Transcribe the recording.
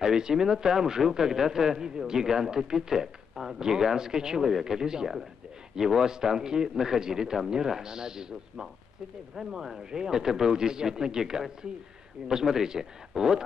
А ведь именно там жил когда-то гигантопитек, гигантский человек-обезьяна. Его останки находили там не раз. Это был действительно гигант. Посмотрите, вот